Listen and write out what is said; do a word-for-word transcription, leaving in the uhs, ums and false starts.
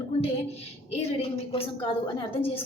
అనుకుంటే ఈ రీడింగ్ మీకోసం కాదు అని అర్థం చేసుకో.